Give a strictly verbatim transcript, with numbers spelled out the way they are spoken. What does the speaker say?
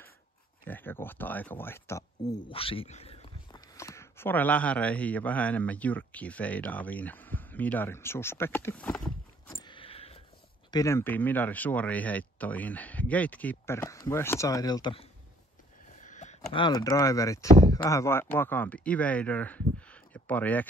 Ja ehkä kohta aika vaihtaa uusiin. Fore lähäreihin ja vähän enemmän jyrkkiä feidaaviin Midari Suspekti. Pidempiin Midari suoriin heittoihin Gatekeeper Westsideilta. Väylä driverit, vähän va- vakaampi Evader ja pari.